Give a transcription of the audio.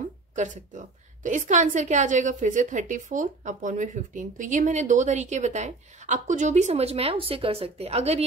कर सकते हो आप। तो इसका आंसर क्या आ जाएगा फिर से 34 अपॉन में 15। तो ये मैंने दो तरीके बताए, आपको जो भी समझ में आया उससे कर सकते हैं। अगर ये